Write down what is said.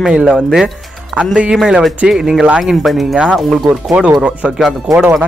இமெயிலில் வந்து அந்த இமெயிலை வச்சு நீங்கள் லாகின் பண்ணீங்கன்னா உங்களுக்கு ஒரு கோடு வரும். ஸோ ஓகே, அந்த கோடை தான்.